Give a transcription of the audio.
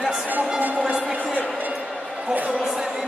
Merci beaucoup pour respecter. Pour commencer.